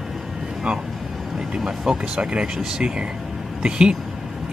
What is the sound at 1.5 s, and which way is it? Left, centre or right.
Speech, centre.